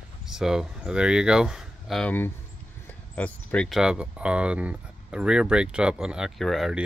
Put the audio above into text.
So there you go. That's the brake job on a rear brake job on Acura.